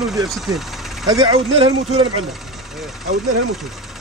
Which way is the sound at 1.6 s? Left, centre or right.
Right.